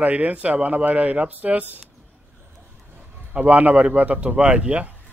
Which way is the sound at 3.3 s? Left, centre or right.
Right.